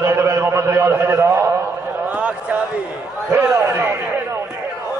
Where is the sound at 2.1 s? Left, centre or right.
Centre.